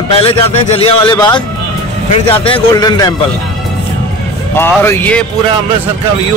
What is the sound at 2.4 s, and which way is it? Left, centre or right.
Speech, centre.